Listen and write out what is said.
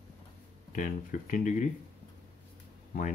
Tan 15 degree minus.